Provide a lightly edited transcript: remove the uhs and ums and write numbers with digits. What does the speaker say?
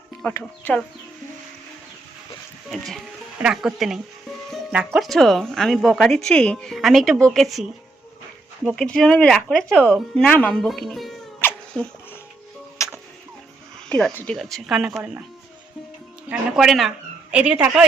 ওঠো, চলো। এই যে, রাগ করতে নেই। রাগ করছো? আমি বকা দিচ্ছি? আমি একটু বকেছি, বকেছি জন্য তুমি রাগ করেছো? না মাম, বকিনি। ঠিক আছে, ঠিক আছে, কান্না করে না, কান্না করে না। এদিকে তাকাও।